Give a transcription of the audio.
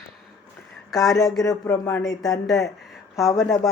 കാരാഗൃഹ പ്രമാണി തന്റെ ഭവന.